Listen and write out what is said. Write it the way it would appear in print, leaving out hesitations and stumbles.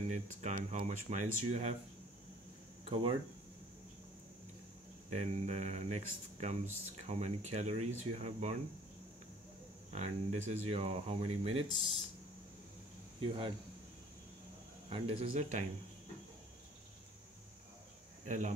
It's kind how much miles you have covered. Then the next comes how many calories you have burned, and this is your how many minutes you had, and this is the time. Alarm.